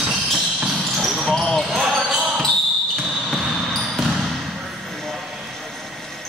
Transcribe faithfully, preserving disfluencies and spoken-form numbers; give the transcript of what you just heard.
Hold the ball.